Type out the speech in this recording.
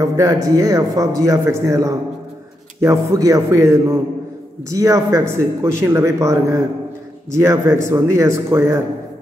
F dot ஜியை F of G of எக்ஸ்னு எழுதலாம். எஃப்க்கு F எழுதணும். G of X கொஷினில் போய் பாருங்கள். G of X வந்து எஸ் ஸ்கொயர்.